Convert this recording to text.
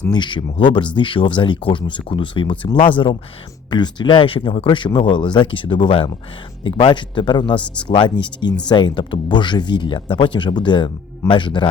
Знищуємо. Глобер знищує його взагалі кожну секунду своїм оцим лазером, плюс стріляє ще в нього, і коротше, ми його з легкістю добиваємо. Як бачите, тепер у нас складність insane, тобто божевілля, а потім вже буде майже нереально.